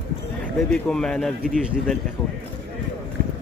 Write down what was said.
مرحبا بكم معنا في فيديو جديد الاخوان.